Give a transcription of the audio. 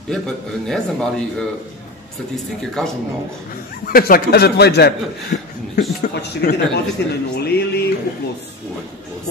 E, pa ne znam, ali statistike kažu mnogo. Šta kaže tvoj džep? Hoćeš biti na pozitivnoj nuli ili u plusu? Uvek u plusu.